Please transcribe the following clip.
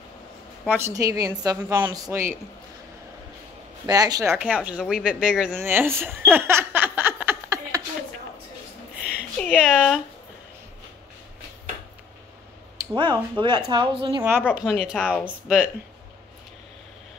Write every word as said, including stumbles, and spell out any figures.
Watching T V and stuff and falling asleep. But actually our couch is a wee bit bigger than this. And it pulls out too. Yeah. Well, but we got towels in here. Well, I brought plenty of towels, but